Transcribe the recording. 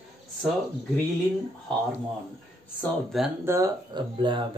So ghrelin hormone. So when the